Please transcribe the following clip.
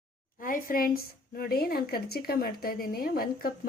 Hi friends, ನೋಡಿ ನಾನು ಕರ್ಜಿಕಾಯಿ ಮಾಡ್ತಾಯಿದ್ದೀನಿ. 1 ಕಪ್.